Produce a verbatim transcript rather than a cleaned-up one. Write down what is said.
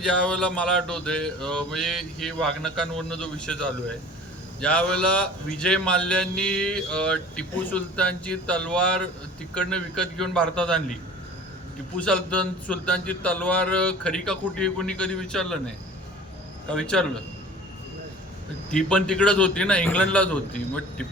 ज्या वेळेला मला आठवते, म्हणजे हे वाघनखांवरनं जो विषय चालू आहे, ज्या वेळेला विजय माल्यांनी अ, टिपू सुलतानची तलवार तिकडनं विकत घेऊन भारतात आणली, टिपू सुलतान सुलतानची तलवार अ, खरी का खोटी हे कोणी कधी विचारलं नाही का? विचारलं? ती पण तिकडंच होती ना, इंग्लंडलाच होती. मग टिपू.